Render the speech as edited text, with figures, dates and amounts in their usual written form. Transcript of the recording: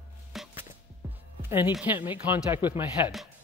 And he can't make contact with my head.